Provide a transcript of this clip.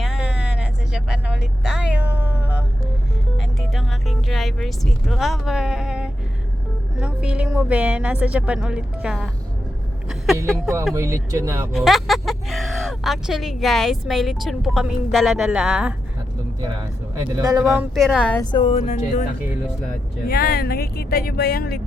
Yan, nasa Japan na ulit tayo. Andito ang aking driver, sweet lover. Anong feeling mo, Ben? Nasa Japan ulit ka. Feeling ko amoy lechon na ako. Actually, guys, may lechon po kaming dala-dala. Tatlong piraso. Ay, dalawang Dalawang piraso. Nandun. 80 kilos lahat yan. Yan, nakikita niyo ba yung lechon?